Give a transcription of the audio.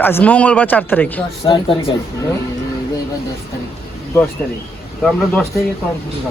আজ মঙ্গলবার 4 তারিখ। 4 তারিখ আজ, 10 তারিখ। তো আমরা 10 তারিখে কনফার্ম।